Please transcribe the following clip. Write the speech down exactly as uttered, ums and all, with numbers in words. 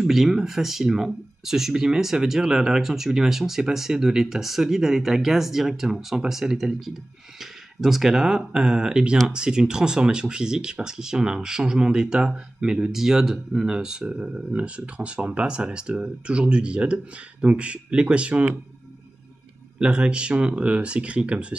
Sublime facilement. Se sublimer, ça veut dire la, la réaction de sublimation, c'est passer de l'état solide à l'état gaz directement, sans passer à l'état liquide. Dans ce cas-là, euh, eh bien, c'est une transformation physique, parce qu'ici on a un changement d'état, mais le diiode ne se, ne se transforme pas, ça reste toujours du diiode. Donc l'équation, la réaction euh, s'écrit comme ceci.